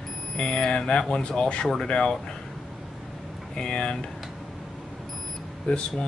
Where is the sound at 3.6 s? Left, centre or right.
Left.